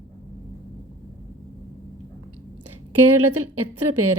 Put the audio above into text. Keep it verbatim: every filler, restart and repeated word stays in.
കേരളത്തിൽ എത്ര പേരാണ്?